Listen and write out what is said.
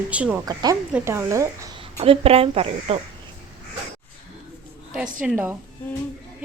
കഴിച്ചു നോക്കട്ടെ, എന്നിട്ട് അവള് അഭിപ്രായം പറയും കേട്ടോ. ടേസ്റ്റ് ഉണ്ടോ?